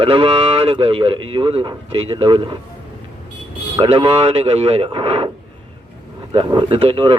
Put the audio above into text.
കണ്ടമാനം കൈകാരം 20 ചേഞ്ച് ഉണ്ടാവില്ല. കണ്ടമാനം കൈകാരം. ഇത് 90.